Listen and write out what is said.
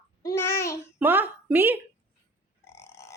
नाही. मग मी?